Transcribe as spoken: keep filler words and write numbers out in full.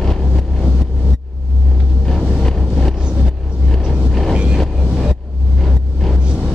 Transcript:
This reminds me to the beginning of uh,